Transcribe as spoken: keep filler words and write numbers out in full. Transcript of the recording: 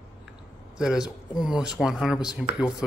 That is almost one hundred percent pure food.